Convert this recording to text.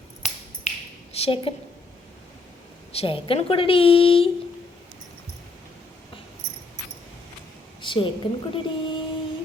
Shake hand shake hand குடுடி, shake hand குடுடி.